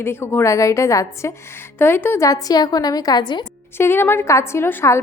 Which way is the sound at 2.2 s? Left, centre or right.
Left.